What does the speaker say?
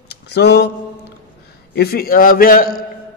So if we are